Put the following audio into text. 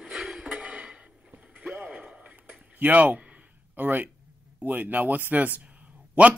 Yo. Alright. Wait, now what's this? What?